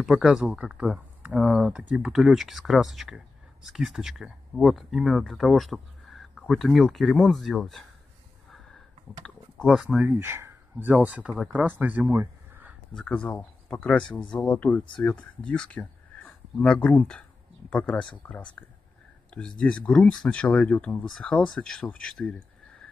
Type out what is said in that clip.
Показывал как-то такие бутылечки с красочкой, с кисточкой. Вот именно для того, чтобы какой-то мелкий ремонт сделать. Вот, классная вещь. Взялся тогда красной зимой, заказал, покрасил золотой цвет диски, на грунт покрасил краской. То есть здесь грунт сначала идет, он высыхался часов 4.